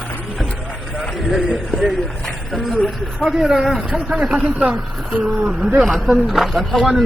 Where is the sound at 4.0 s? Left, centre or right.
Centre.